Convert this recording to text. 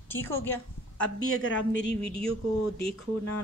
ठीक हो गया। अब भी अगर आप मेरी वीडियो को देखो ना।